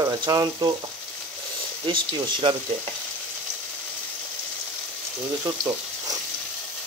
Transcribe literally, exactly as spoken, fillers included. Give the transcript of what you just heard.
ちゃんとレシピを調べて、それでちょっと。